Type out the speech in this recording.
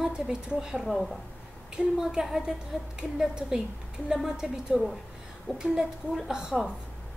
تبي تروح الروضة، كل ما قعدتها كلها تغيب، كلها ما تبي تروح، وكلها تقول أخاف.